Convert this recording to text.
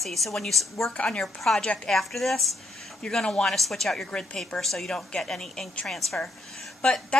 So when you work on your project after this, you're going to want to switch out your grid paper so you don't get any ink transfer. But